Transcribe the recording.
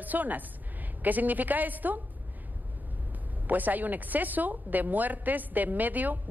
Personas. ¿Qué significa esto? Pues hay un exceso de muertes de medio